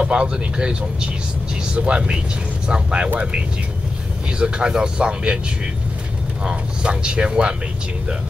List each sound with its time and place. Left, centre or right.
0.0 s speech: centre
6.4 s speech: centre